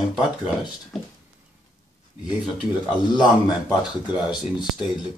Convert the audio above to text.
Mijn pad kruist. Die heeft natuurlijk al lang mijn pad gekruist in het stedelijk.